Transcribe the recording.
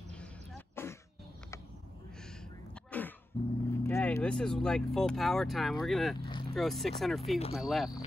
Okay, this is like full power time. We're gonna throw 600 feet with my left.